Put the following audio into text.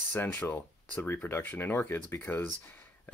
Essential to reproduction in orchids because